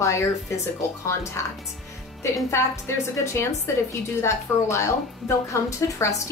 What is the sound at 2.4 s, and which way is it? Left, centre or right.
A woman's voice, left.